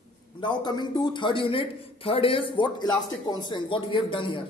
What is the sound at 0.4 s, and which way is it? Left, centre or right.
A woman's voice, centre.